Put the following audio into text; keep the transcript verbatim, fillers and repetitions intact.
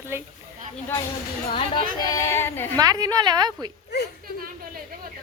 લઈ. મારથી ન લેવાય ફૂઈ.